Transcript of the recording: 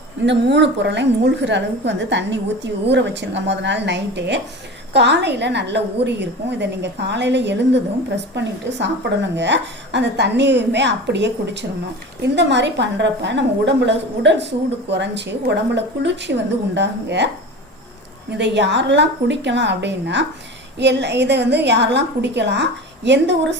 இந்த 3 பொருளையும் மூழ்கிற அளவுக்கு வந்து தண்ணி ஊற்றி ஊற வச்சுருங்க முத நாள் நைட்டு. காலையில் நல்லா ஊறி இருக்கும். இதை நீங்கள் காலையில் எழுந்ததும் ப்ரெஸ் பண்ணிவிட்டு சாப்பிடணுங்க. அந்த தண்ணியுமே அப்படியே குடிச்சிடணும். இந்த மாதிரி பண்ணுறப்ப நம்ம உடம்புல உடல் சூடு குறைஞ்சி உடம்புல குளிர்ச்சி வந்து உண்டாகுங்க. இதை யாரெல்லாம் குடிக்கலாம் அப்படின்னா, இதை வந்து யாரெல்லாம் குடிக்கலாம், எந்த ஒரு